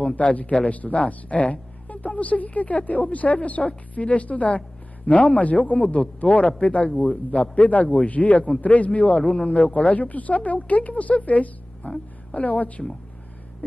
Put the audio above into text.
Vontade que ela estudasse? É. Então você fica quieto, observe a sua filha estudar. Não, mas eu como doutora da pedagogia, com 3 mil alunos no meu colégio, eu preciso saber o que que você fez. Olha, ótimo.